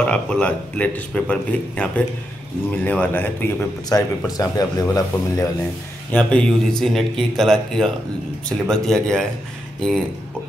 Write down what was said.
आपको latest paper भी यहाँ पे मिलने वाला है। तो ये पेपर, सारे पेपर्स यहाँ पे अवेलेबल आपको मिलने वाले हैं। यहाँ पे UGC net की कला की सिलेबस दिया गया है।